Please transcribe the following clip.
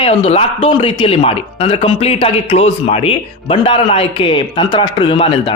ಒಂದು ಲಾಕ್ಡೌನ್ ರೀತಿಯಲ್ಲಿ ಮಾಡಿ, ಅಂದ್ರೆ ಕಂಪ್ಲೀಟ್ ಆಗಿ ಕ್ಲೋಸ್ ಮಾಡಿ ಬಂಡಾರನಾಯಕೆ ಅಂತಾರಾಷ್ಟ್ರೀಯ ವಿಮಾನ ನಿಲ್ದಾಣ.